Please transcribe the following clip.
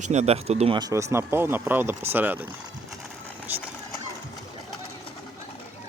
Дехто думає, що весна повна, правда посередині. Бачите.